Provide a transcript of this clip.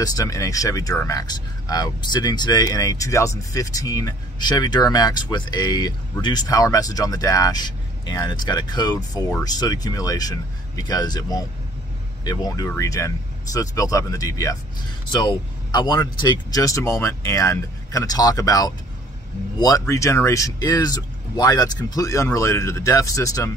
System in a Chevy Duramax. Sitting today in a 2015 Chevy Duramax with a reduced power message on the dash, and it's got a code for soot accumulation because it won't do a regen, so it's built up in the DPF. So I wanted to take just a moment and kind of talk about what regeneration is, why that's completely unrelated to the DEF system.